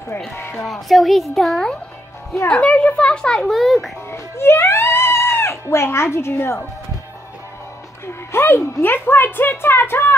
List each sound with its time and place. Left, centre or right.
0.5 s speech: centre
2.5 s speech: centre
3.3 s speech: centre
4.1 s speech: left
8.1 s a woman's voice: left